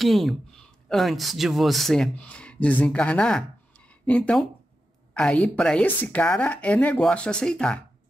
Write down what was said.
Antes de você desencarnar. Então, aí para esse cara é negócio aceitar.